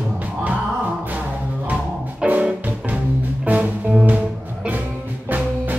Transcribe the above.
All night long.